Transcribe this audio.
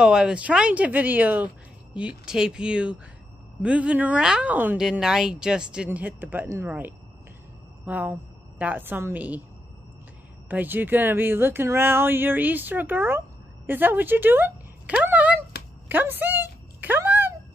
Oh, I was trying to video tape you moving around and I just didn't hit the button right. Well, that's on me. But you're going to be looking around your Easter girl? Is that what you're doing? Come on. Come see. Come on.